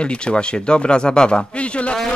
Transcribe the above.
Liczyła się dobra zabawa. 50 lat.